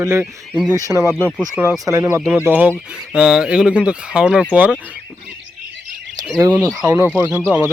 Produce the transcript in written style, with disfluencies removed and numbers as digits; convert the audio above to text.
ইঞ্জেকশনের মাধ্যমে পুশ করা হোক, স্যালাইনের মাধ্যমে দেওয়া হোক, এগুলো কিন্তু খাওয়ানোর পর কিন্তু আমাদের।